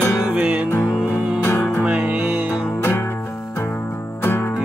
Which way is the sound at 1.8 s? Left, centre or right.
Centre.